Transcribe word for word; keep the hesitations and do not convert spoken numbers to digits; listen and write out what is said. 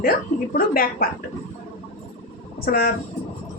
ఇప్పుడు back part అసలు.